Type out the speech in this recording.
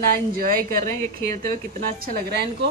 Enjoy कर रहे हैं, ये खेलते हुए कितना अच्छा लग रहा है इनको।